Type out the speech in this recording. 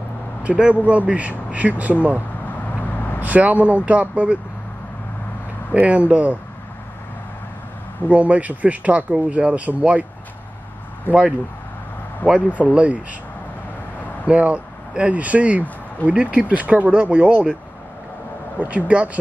Today we're going to be shooting some salmon on top of it, and we're going to make some fish tacos out of some whiting fillets. Now, as you see, we did keep this covered up. We oiled it, but you've got